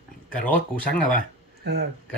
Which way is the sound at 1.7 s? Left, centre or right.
Right.